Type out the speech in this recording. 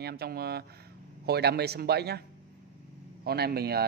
Anh em trong hội đam mê sâm bẫy nhá. Hôm nay mình.